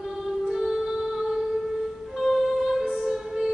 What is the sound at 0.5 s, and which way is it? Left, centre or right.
Music, centre.